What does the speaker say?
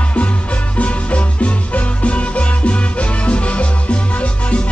(no speech)